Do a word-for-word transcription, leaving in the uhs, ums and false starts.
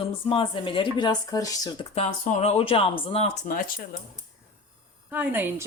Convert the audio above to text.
Malzemeleri biraz karıştırdıktan sonra ocağımızın altını açalım. Kaynayınca